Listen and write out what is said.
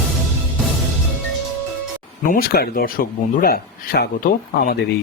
নমস্কার দর্শক বন্ধুরা, স্বাগত আমাদের এই।